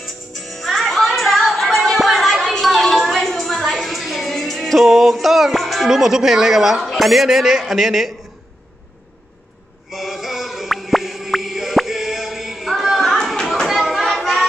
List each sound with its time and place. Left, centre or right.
0.0 s music: centre
5.9 s a man's voice: centre
9.8 s chant: centre
13.7 s a sound: centre
14.0 s music: centre